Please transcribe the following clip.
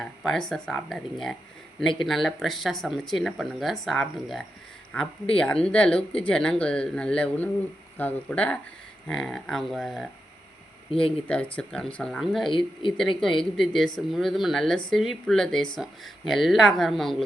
பழசை சாப்பிடாதீங்க, இன்றைக்கி நல்லா ஃப்ரெஷ்ஷாக சமைச்சு என்ன பண்ணுங்கள், சாப்பிடுங்க. அப்படி அந்த அளவுக்கு ஜனங்கள் நல்ல உணவுக்காக கூட அவங்க ஏங்கி தவிச்சிருக்காங்கன்னு சொல்லலாம். அங்கே இத்தனைக்கும் எகிப்து தேசம் முழுவதும் நல்ல செழிப்புள்ள தேசம். எல்லா ஆகாரமும் அவங்களுக்கு.